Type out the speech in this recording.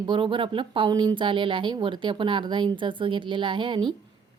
बरोबर आपलं 0.75 इंच आलेलं आहे. वरती आपण अर्धा इंचाचं घेतलेलं आहे आणि